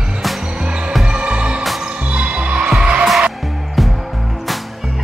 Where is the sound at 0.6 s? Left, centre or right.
Right.